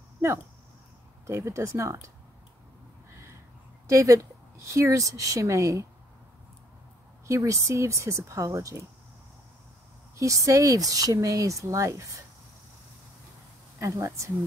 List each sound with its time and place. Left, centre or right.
0.2 s speech: right
3.8 s speech: right
7.2 s speech: right
10.1 s speech: right
13.7 s speech: right